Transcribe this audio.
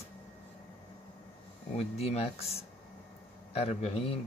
وال D max 40.